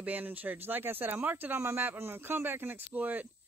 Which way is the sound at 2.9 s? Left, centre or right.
Right.